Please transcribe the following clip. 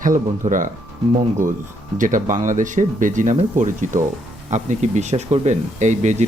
Hello বন্ধুরা, mongoose, যেটা বাংলাদেশে বেজি নামে পরিচিত। আপনি কি বিশ্বাস করবেন এই বেজির